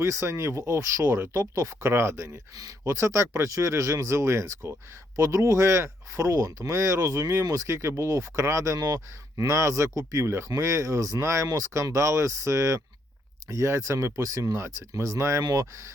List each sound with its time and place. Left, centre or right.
0.0 s speech: right
2.6 s speech: right